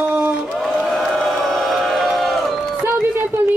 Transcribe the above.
Salve minha família!